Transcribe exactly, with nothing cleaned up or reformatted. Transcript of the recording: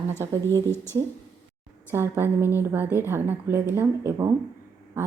ঢাকনা চাপা দিয়ে দিচ্ছি। চার পাঁচ মিনিট বাদে ঢাকনা খুলে দিলাম এবং।